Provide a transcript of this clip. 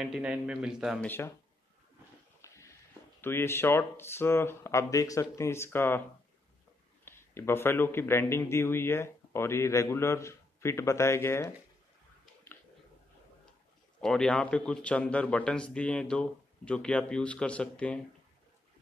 99 में मिलता है हमेशा। तो ये शॉर्ट्स आप देख सकते हैं, इसका बफेलो की ब्रांडिंग दी हुई है और ये रेगुलर फिट बताया गया है। और यहाँ पे कुछ अंदर बटन्स दिए हैं दो, जो कि आप यूज़ कर सकते हैं।